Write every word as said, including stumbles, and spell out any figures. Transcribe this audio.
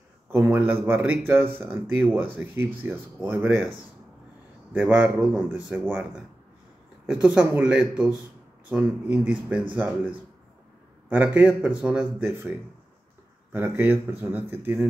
Como en las barricas antiguas egipcias o hebreas de barro donde se guarda. Estos amuletos son indispensables para aquellas personas de fe, para aquellas personas que tienen